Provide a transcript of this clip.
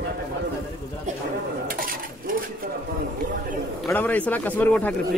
ಮಾಡ್ತಾ ಇದ್ದಾರೆ ಗುಜರಾತ್. ಮೇಡಮ್, ಈ ಸಲ ಕಸ್ಬರ್ಗಿ ಓಟ್ ಹಾಕ್ರಿ.